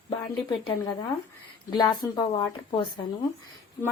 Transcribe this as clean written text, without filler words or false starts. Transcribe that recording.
బాండి పెట్టాను కదా, గ్లాసు వాటర్ పోసాను.